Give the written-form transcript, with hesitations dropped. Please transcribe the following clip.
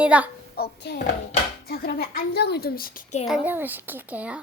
오케이. 자, 그러면 안정을 좀 시킬게요. 안정을 시킬게요.